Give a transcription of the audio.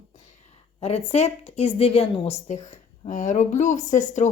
Рецепт із 90-х. Роблю все строго.